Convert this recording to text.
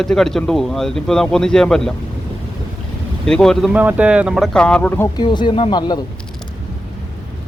വെച്ച് കടിച്ചോണ്ട് പോകും. അതിനിപ്പോൾ നമുക്കൊന്നും ചെയ്യാൻ പറ്റില്ല. ഇത് കോരുമ്പോൾ മറ്റേ നമ്മുടെ carbon hook use ചെയ്യുന്നതാണ് നല്ലത്.